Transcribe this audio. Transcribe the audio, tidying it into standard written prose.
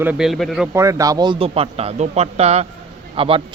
এগুলো বেলভেটের ওপরে ডাবল দোপাট্টা, দোপাট্টা আবার।